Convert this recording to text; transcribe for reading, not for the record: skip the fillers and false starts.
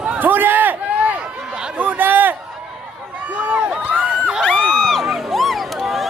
Thu đi. Thu đi.